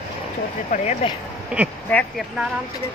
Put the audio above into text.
चौथरे पड़े हैं, बैठती अपना आराम से।